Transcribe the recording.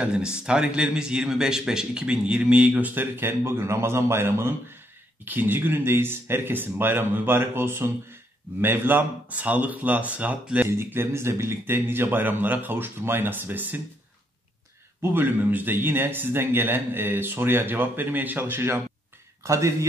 Geldiniz. Tarihlerimiz 25.5.2020'yi gösterirken bugün Ramazan Bayramı'nın ikinci günündeyiz. Herkesin bayramı mübarek olsun. Mevlam sağlıkla, sıhhatle, sevdiklerinizle birlikte nice bayramlara kavuşturmayı nasip etsin. Bu bölümümüzde yine sizden gelen soruya cevap vermeye çalışacağım. Kadir